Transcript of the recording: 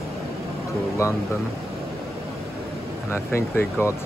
To London, and I think they got